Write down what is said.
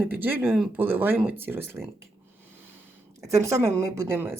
Підживлюємо, поливаємо ці рослинки. Тим самим ми будемо.